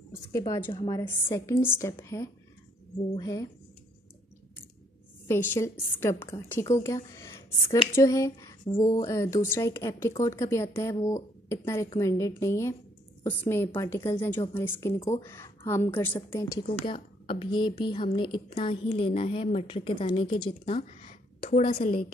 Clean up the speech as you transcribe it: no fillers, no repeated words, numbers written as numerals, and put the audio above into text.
उसके बाद जो हमारा सेकंड स्टेप है वो है फेशियल स्क्रब का। ठीक हो गया। स्क्रब जो है वो दूसरा एक एप्रिकॉट का भी आता है, वो इतना रिकमेंडेड नहीं है, उसमें पार्टिकल्स हैं जो हमारी स्किन को हार्म कर सकते हैं। ठीक हो गया। अब ये भी हमने इतना ही लेना है, मटर के दाने के जितना, थोड़ा सा लेके।